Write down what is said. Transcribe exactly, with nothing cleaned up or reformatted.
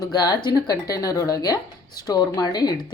ಗಾಜಿನ ಕಂಟೈನರ್ ಒಳಗೆ ಸ್ಟೋರ್ ಮಾಡಿ ಇಡ್ತೀನಿ.